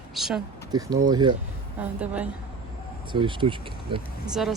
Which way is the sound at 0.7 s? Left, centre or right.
Centre.